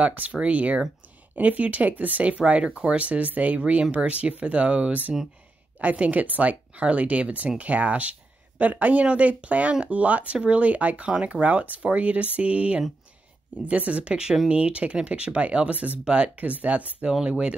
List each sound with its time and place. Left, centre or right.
0.0 s speech: right